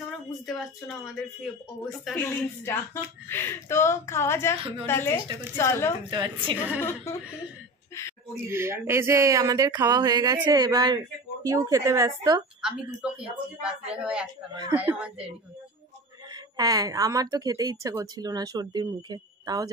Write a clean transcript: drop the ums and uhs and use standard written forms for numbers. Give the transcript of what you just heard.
তোমরা বুঝতে পারছো না আমাদের অবস্থা, ফিলিংসটা। তো খাওয়া যাক তাহলে, চলো। তুলতে পারছি না। এই যে আমাদের খাওয়া হয়ে গেছে, এবার পিউ খেতে ব্যস্ত। আমি দুটো খেয়েছি, বাকিরা সবাই একটা করে, তাই আমার দেরি হচ্ছে। হ্যাঁ, আমার তো খেতে ইচ্ছা করছিল না সর্দির মুখে, তাও।